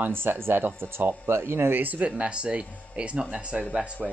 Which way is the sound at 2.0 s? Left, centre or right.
Right.